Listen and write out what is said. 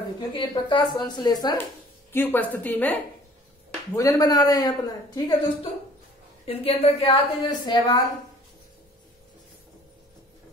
क्योंकि ये प्रकाश संश्लेषण की उपस्थिति में भोजन बना रहे हैं अपना। ठीक है दोस्तों, इनके अंदर क्या आते हैं, शैवाल।